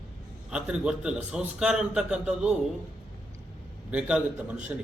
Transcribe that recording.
ಆತನಿಗೆ ಗೊತ್ತಿಲ್ಲ. ಸಂಸ್ಕಾರ ಅಂತಕ್ಕಂಥದ್ದು ಬೇಕಾಗುತ್ತೆ ಮನುಷ್ಯನಿಗೆ.